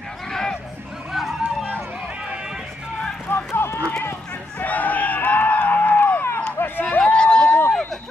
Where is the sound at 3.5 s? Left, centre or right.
Left.